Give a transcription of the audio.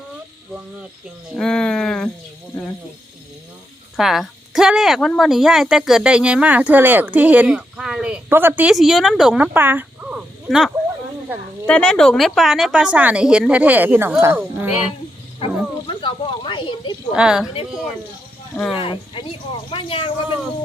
บ่เงิดจังได อืม บ่แม่นหน่อยปีเนาะ ค่ะเทื่อแรกมันบ่นี่ยายแต่เกิดได้ไงมาเทื่อแรกที่เห็น ค่าเลข ปกติสิอยู่น้ำดงน้ำปลาเนาะแต่ในดงในป่าในปราสาทนี่เห็นแท้ๆพี่น้องค่ะ แม่นถ้าบ่พูดมันก็บ่ออกมาให้เห็นได้ปวก เออ อยู่ในโพน อืม อันนี้ออกมายางว่ามันหมู่